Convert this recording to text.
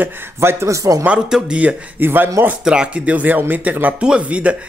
vai transformar o teu dia e vai mostrar que Deus realmente é na tua vida.